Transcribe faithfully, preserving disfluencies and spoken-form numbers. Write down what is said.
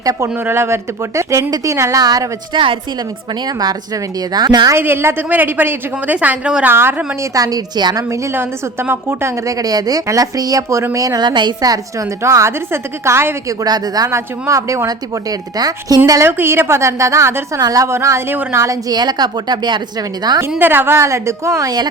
பொன்னுரெல்லாம் வறுத்து போட்டு ரெண்டுத்தையும் நல்லா ஆற வச்சுட்டு அரிசியில மிக்ஸ் பண்ணி நம்ம அரைச்சிட வேண்டியதுதான். நான் இது எல்லாத்துக்குமே ரெடி பண்ணிட்டு இருக்கும்போதே சாயந்தரம் ஒரு ஆறரை மணியை தாண்டிடுச்சு. ஆனால் மில்லில் வந்து சுத்தமாக கூட்டங்கிறதே கிடையாது. நல்லா ஃப்ரீயாக பொறுமையாக நல்லா நைஸாக அரைச்சிட்டு வந்துட்டோம். அதிரசத்துக்கு காய வைக்க கூடாது தான், நான் சும்மா அப்படியே உணர்த்தி போட்டு எடுத்துட்டேன். இந்த அளவுக்கு ஈரப்பதம் இருந்தால் தான் அதிரசம் நல்லா வரும். அதுலேயே ஒரு நாலஞ்சு ஏலக்காய் போட்டு அப்படியே அரைச்சிட வேண்டியதான். இந்த ரவா லட்டுக்கும்.